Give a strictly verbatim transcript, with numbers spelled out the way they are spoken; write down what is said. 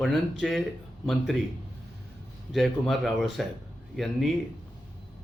पणनचे मंत्री जयकुमार रावळसाहेब यांनी.